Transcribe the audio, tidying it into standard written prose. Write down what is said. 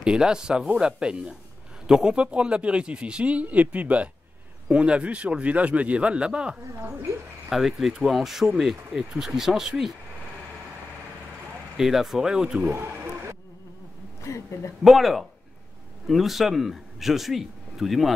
Et là, ça vaut la peine. Donc on peut prendre l'apéritif ici, et puis ben, on a vu sur le village médiéval là-bas, avec les toits en chaumé et tout ce qui s'ensuit. Et la forêt autour. Bon alors, nous sommes, je suis, tout du moins.